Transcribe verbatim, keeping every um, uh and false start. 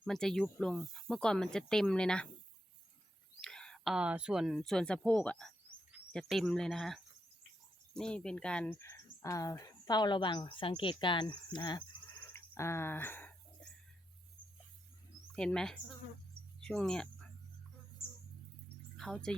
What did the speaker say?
มันจะยุบลง เมื่อก่อนมันจะเต็มเลยนะ เอ่อส่วนส่วนสะโพกอ่ะ จะเต็มเลยนะคะ นี่เป็นการ เฝ้าระวังสังเกตการณ์นะคะ เห็นไหม ช่วงเนี้ย เขาจะ